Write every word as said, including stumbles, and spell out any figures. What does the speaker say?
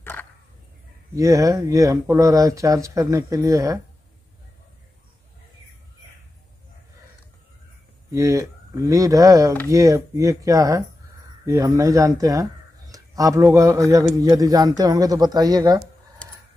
ये है, ये हमको लग रहा है चार्ज करने के लिए है। ये लीड है, ये ये क्या है ये हम नहीं जानते हैं। आप लोग यदि जानते होंगे तो बताइएगा।